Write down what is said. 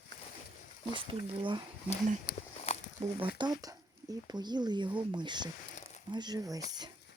Ось тут була у мене був батат, і поїли його миші. Майже весь.